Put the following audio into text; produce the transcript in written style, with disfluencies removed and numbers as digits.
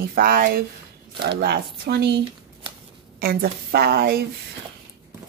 5, so our last 20 and a 5.